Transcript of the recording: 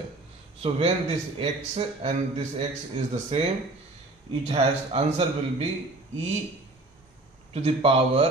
So when this x and this x is the same, it has answer will be e to the power.